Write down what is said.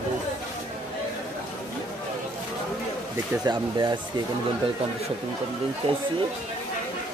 দেখতেছে আমরা আজকে এখানে পর্যন্ত শপিং করে দিতেছি।